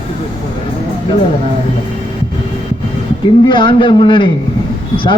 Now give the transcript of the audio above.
இந்திய ஆண்கள் முன்னணி.